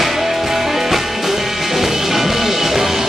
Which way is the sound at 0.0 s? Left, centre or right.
Centre.